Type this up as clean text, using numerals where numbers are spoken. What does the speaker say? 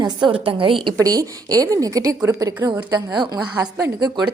Nurse ஒருத்தங்க இப்படி AB negative group இருக்கிற ஒருத்தங்க உங்கள் ஹஸ்பண்டுக்கு கொடுத்து.